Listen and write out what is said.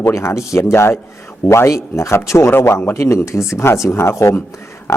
บริหารที่เขียนย้ายไว้นะครับช่วงระหว่างวันที่ 1 ถึง 15 สิงหาคม